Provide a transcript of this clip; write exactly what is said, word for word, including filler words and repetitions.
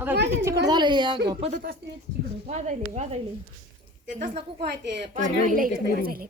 अगं किती चिकट झालं हे अगं, पद्धत असते याची चिकट. वाजायले वाजायले. ते तसलं कुकू आहे ते पाणी. वाजायले.